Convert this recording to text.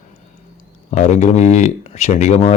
ആരെങ്കിലും ഈ ക്ഷണികമായ